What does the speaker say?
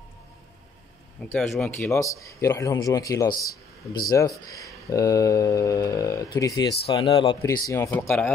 نتاع joint culasse، يروح لهم joint culasse بزاف، تولي فيه سخانه، la pression في القرعة.